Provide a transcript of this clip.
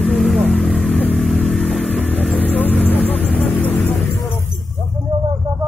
Já jsem měl na